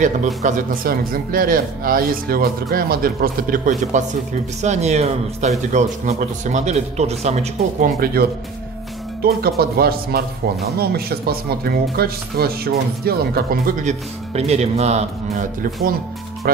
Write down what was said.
Конкретно буду показывать на своем экземпляре, а если у вас другая модель, просто переходите по ссылке в описании, ставите галочку напротив своей модели, тот же самый чехол к вам придет, только под ваш смартфон. Ну а мы сейчас посмотрим его качество, с чего он сделан, как он выглядит, примерим на телефон.